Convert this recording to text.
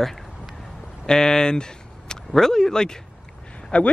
And really, like, I wish